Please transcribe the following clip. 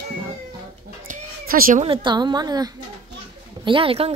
Sao xíu mất được tao món nữa. Mà ra thì con.